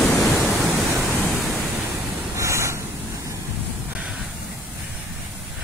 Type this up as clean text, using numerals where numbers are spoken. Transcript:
(no speech)